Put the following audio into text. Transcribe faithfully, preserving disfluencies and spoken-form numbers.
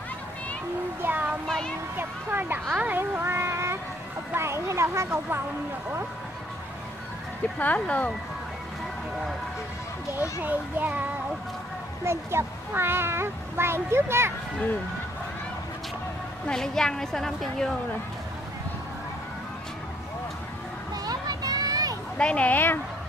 Giờ mình chụp hoa đỏ hay hoa vàng hay là hoa cầu vồng nữa? Chụp hết luôn. Vậy thì giờ mình chụp hoa vàng trước nha. Ừ. Này nó văng hay sao nó không cho vô nè. Mẹ qua đây. Đây nè.